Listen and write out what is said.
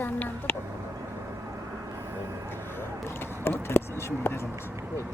Canlandı. Ama temizlen şimdi giderim.